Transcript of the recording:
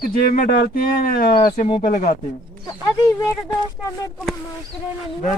जेब में डालते हैं, ऐसे मुंह पे लगाते हैं। तो अभी मेरे दोस्त ने मेरे को करेला नहीं।